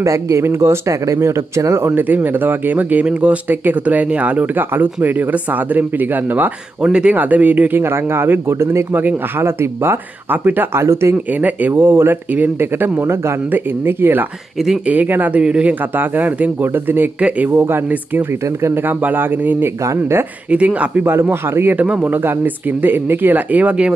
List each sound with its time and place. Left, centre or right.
0.0 s speech: right
2.0 s speech: right
6.8 s speech: centre
7.8 s speech: right
11.3 s speech: right
13.0 s speech: right
13.5 s speech: right
19.8 s speech: right
20.4 s speech: centre
21.0 s speech: right
21.7 s speech: centre
22.1 s speech: right